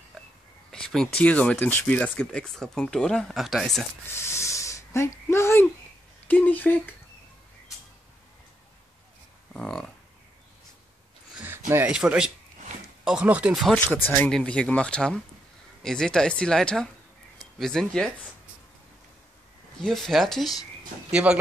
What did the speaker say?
Ich bringe Tiere mit ins Spiel, das gibt extra Punkte, oder? Ach, da ist er. Nein, nein! Geh nicht weg! Oh. Naja, ich wollte euch auch noch den Fortschritt zeigen, den wir hier gemacht haben. Ihr seht, da ist die Leiter. Wir sind jetzt hier fertig. Hier war,